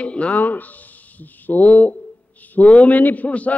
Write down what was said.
Now, so many fruits are.